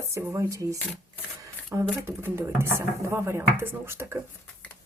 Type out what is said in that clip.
Бувають різні. Але давайте будемо дивитися. Два варіанти, знову ж таки.